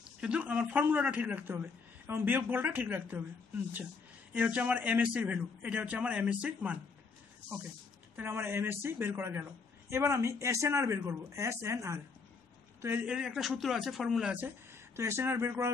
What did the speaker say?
কিন্তু আমার ফর্মুলাটা ঠিক রাখতে হবে এবং বিয়োগফলটা ঠিক রাখতে হবে। আচ্ছা, এই হচ্ছে আমার এমএসসির ভ্যালু, এটা হচ্ছে আমার এমএসসির মান। ওকে, তাহলে আমার এমএসসি বের করা গেল। এবার আমি এসএনআর বের করব, এসএনআর। তো এর একটা সূত্র আছে, ফর্মুলা আছে। তো এসএনআর বের করার